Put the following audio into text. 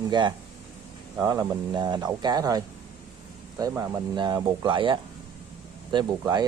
Ra. Đó là mình đổ cá thôi. Tới mà mình buộc lại á, tới buộc lại.